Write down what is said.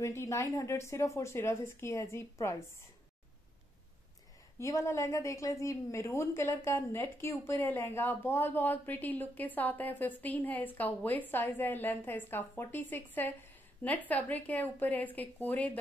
2900 सिर्फ और सिर्फ इसकी है जी प्राइस। ये वाला लहंगा देख लें जी, मेरून कलर का नेट के ऊपर है लहंगा, बहुत बहुत प्रिटी लुक के साथ है। 15 है इसका वेस्ट साइज है, लेंथ है इसका 46 है, नेट फैब्रिक है, ऊपर है इसके कोरे।